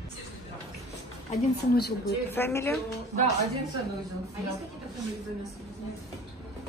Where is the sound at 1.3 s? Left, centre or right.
Left.